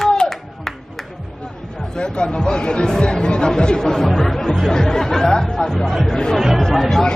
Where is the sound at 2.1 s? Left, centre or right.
Left.